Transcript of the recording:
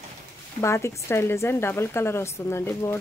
Batik style design, double colour వస్తుందండి.